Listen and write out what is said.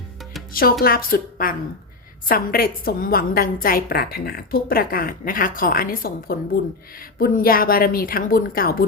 โชคลาภสุดปังสำเร็จสมหวังดังใจปรารถนาทุกประการนะคะ ขออานิสงส์ผลบุญ บุญญาบารมีทั้งบุญเก่าบุญ